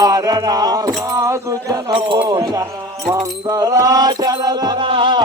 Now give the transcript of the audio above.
సాధు జన పోషణ మందరాచలధర.